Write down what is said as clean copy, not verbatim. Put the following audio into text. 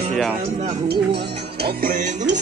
Região.